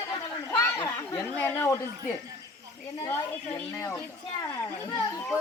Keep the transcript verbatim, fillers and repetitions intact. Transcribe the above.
என்ன என்ன ஓட்டுச்சு? என்ன?